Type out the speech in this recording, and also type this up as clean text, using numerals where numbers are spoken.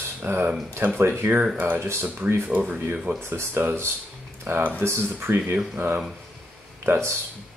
Template here, just a brief overview of what this does. This is the preview. That's